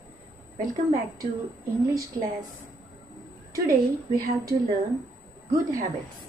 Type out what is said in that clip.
Welcome back to English class. Today we have to learn good habits.